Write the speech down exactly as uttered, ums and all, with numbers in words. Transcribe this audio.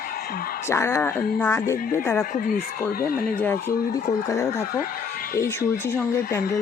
যারা না দেখবে তারা খুব মিস করবে। মানে যারা কেউ যদি কলকাতায় থাকো, এই সুরুচি সংঘের প্যান্ডেল।